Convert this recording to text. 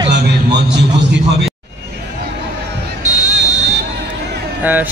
ক্লাবের মঞ্চে উপস্থিত হবে।